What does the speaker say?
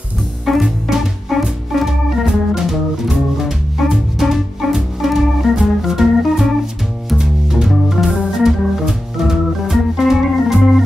(no speech)